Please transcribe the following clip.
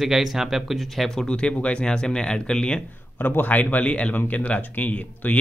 Guys यहाँ पे आपको जो 6 फोटो थे वो गाइस यहाँ से हमने ऐड कर लिए हैं और अब वो हाइड वाली एल्बम के अंदर आ चुके हैं ये। तो ये।